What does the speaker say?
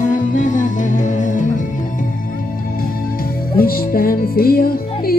Na, na, na. Isten fia.